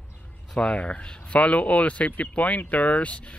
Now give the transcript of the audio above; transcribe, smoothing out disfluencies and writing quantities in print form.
Fire. Follow all safety pointers.